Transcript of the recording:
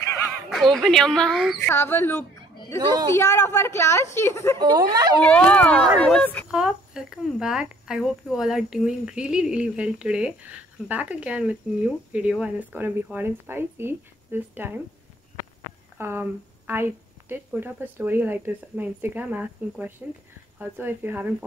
Open your mouth. Have a look. This is CR of our class. She's oh my god. What's up? Welcome back. I hope you all are doing really, really well today. I'm back again with new video and it's gonna be hot and spicy this time. I did put up a story like this on my Instagram asking questions. Also, if you haven't